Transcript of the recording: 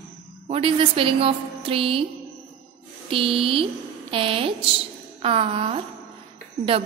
What is the spelling of 3? T H R.